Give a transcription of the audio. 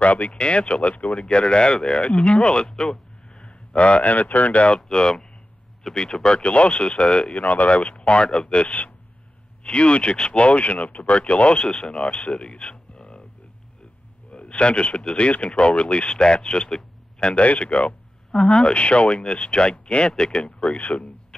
Probably cancer. Let's go in and get it out of there. I said, sure, let's do it. And it turned out to be tuberculosis, that I was part of this huge explosion of tuberculosis in our cities. Centers for Disease Control released stats just 10 days ago showing this gigantic increase in